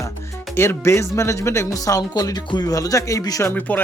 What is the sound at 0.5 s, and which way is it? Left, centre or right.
Speech, centre.